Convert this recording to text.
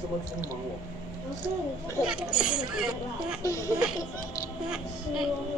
这么匆忙哦？老师，你看这个。是哦。